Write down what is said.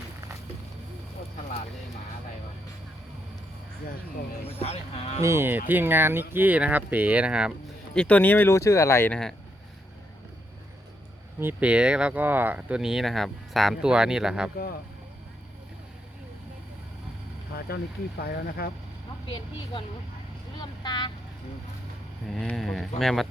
โคตรฉลาดเลยหมาอะไรวะ นี่ทีมงานนิกกี้นะครับ เป๋นะครับ อีกตัวนี้ไม่รู้ชื่ออะไรนะฮะ มีเป๋แล้วก็ตัวนี้นะครับสามตัวนี่แหละครับ ก็ พาเจ้านิกกี้ไปแล้วนะครับ เปลี่ยนที่ก่อน เลื่อมตา แม่มา